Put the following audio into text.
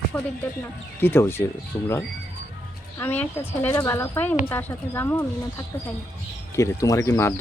প্রদীপ দেবনাথ। কিটা হয়েছে তোমরা? আমি একটা ছেলেরা ভালো পাই, আমি তার সাথে যাবো, আমি না থাকতে চাই না। কে রে, তোমার কি মার?